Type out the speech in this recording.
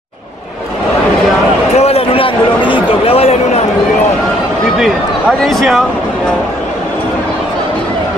Clávala en un ángulo, Milito, clávala en un ángulo. Pipi, atención.